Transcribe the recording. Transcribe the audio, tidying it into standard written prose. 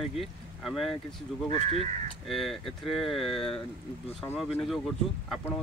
ନେଇକି ଆମେ କିଛି ଯୁବଗୋଷ୍ଠୀ ଏଥିରେ ସମୟ ବିନିଯୋଗ କରୁଛୁ। ଆପଣ।